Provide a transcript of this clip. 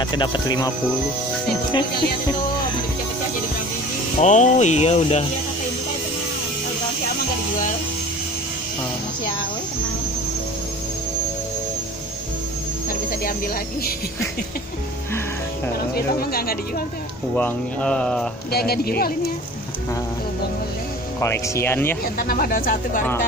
Dapat 50. Lihat itu, pecah-pecah jadi berapa biji. Oh iya udah. Iya, kata ibu kan itu mah. Kalau si Ama nggak dijual. Masih awe kenal. Ntar bisa diambil lagi. Kalau kita mah nggak dijual tuh. Uangnya nggak dijual ini ya. Koleksian ya. Ya, ntar nambah daun satu baru kita.